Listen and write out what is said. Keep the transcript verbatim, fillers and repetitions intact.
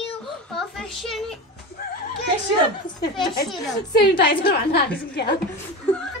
Sanitiser भन्न आँटेको क्या।